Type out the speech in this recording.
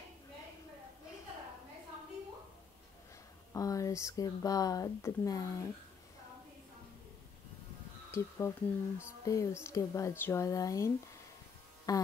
और उसके बाद मैं tip of nose पे, उसके बाद जॉ लाइन।